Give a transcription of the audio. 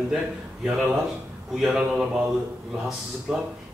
Yaralar, bu yaralara bağlı rahatsızlıklar.